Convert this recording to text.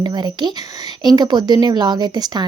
వరకు. ఇంకా పొద్దున్నే వ్లాగ్ అయితే స్టార్ట్.